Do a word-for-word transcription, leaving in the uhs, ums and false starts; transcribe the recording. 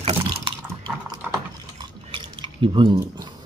ขี้ผึ้ง